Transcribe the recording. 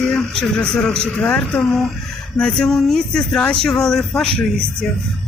Чи вже 44-му на цьому місці страчували фашистів.